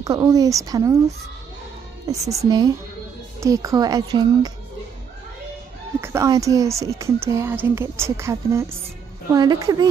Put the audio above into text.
Got all these panels. This is new. Decor edging. Look at the ideas that you can do adding it to cabinets. Well, look at